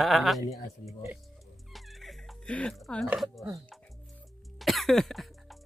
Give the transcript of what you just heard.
Ini asli, bos. Bos.